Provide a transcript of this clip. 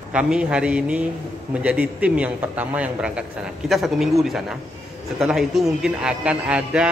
Kami hari ini menjadi tim yang pertama yang berangkat ke sana. Kita satu minggu di sana. Setelah itu mungkin akan ada.